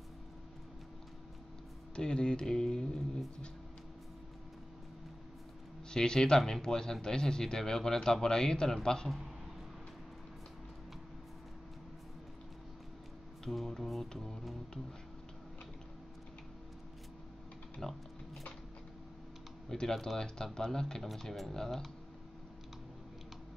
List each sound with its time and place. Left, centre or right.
2.0 s speech: centre
5.9 s speech: centre
13.5 s music: centre
17.8 s speech: centre
19.7 s speech: centre